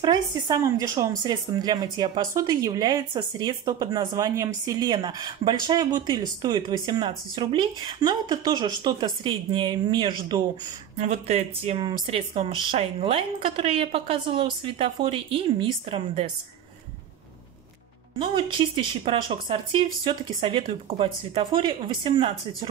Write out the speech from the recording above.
Прайсе самым дешевым средством для мытья посуды является средство под названием Селена. Большая бутыль стоит 18 рублей, но это тоже что-то среднее между вот этим средством Shineline, которое я показывала в светофоре, и Мистером Дес. Но вот чистящий порошок Сорти все-таки советую покупать в светофоре. 18